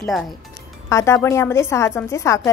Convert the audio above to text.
आहे. आता आपण यामध्ये 6 चमचे साखर.